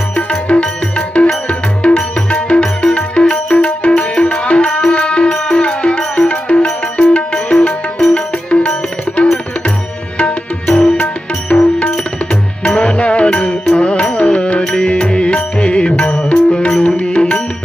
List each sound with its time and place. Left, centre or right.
0.2 s music: left
10.2 s music: left
12.3 s music: left